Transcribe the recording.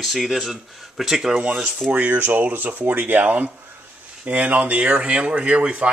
See, this particular one is 4 years old. It's a 40 gallon. And on the air handler here, we find